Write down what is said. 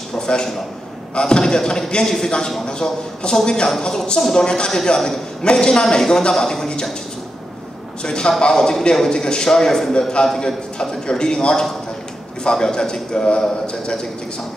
Professional。啊，他那个编辑非常喜欢，他说我跟你讲，他说这么多年大家讲这个，没有见到哪个文章把这个问题讲清楚，所以他把我这个列为这个12月份的他这叫 leading article，他就发表在这个上面。